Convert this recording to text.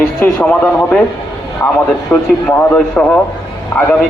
নিশ্চয়ই সমাধান হবে। আমাদের সচিব মহোদয় সহ আগামী।